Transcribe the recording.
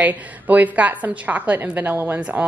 But we've got some chocolate and vanilla ones on.